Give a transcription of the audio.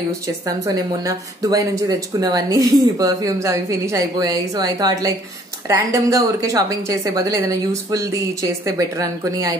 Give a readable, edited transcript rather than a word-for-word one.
Use చేస్తాం. So నేను మొన్న దుబాయ్ నుంచి తెచ్చుకున్నవన్నీ పర్ఫ్యూమ్స్ అవి ఫినిష్ అయిపోయాయి. So I thought like random గా ఊరికే షాపింగ్ చేసే బదులు ఏదైనా యూస్ఫుల్ the చేస్తే బెటర్ అనుకుని ఐ